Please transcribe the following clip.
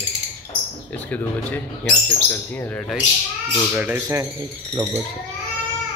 इसके दो बच्चे यहाँ शिफ्ट कर दिए हैं, रेड आइस, दो रेड आइस हैं, एक लव बर्ड्स है।